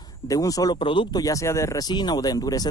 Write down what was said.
De un solo producto, ya sea de resina o de endurecedor.